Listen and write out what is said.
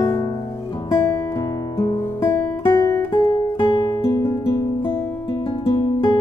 (no speech)